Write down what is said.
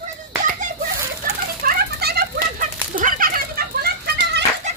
पूरा घर भर का कर बोला थाना वाले।